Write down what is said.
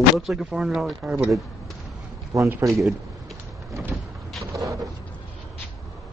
Looks like a $400 car, but it runs pretty good.